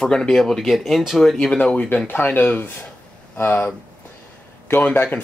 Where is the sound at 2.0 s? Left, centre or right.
Left.